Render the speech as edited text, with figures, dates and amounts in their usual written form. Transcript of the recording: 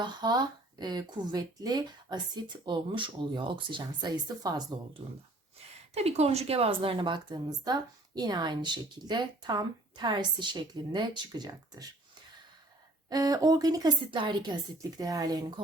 Daha kuvvetli asit olmuş oluyor oksijen sayısı fazla olduğunda. Tabii konjüge bazlarına baktığımızda yine aynı şekilde tam tersi şeklinde çıkacaktır. Organik asitlerdeki asitlik değerlerini